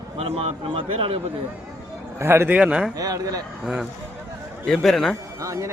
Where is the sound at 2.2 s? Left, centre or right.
Right.